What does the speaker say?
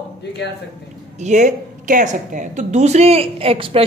ये कह सकते हैं, ये कह सकते हैं। तो दूसरी एक्सप्रेशन।